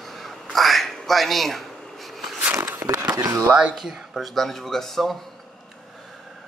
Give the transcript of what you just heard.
Ai, vai, Ninho. Deixa aquele like para ajudar na divulgação.